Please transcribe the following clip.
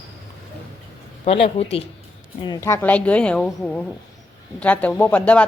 ભલે હુતી, એને થાક લાગ્યો હોય ને. ઓહો, રાતે બપોર દવા.